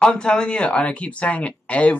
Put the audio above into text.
I'm telling you, and I keep saying it every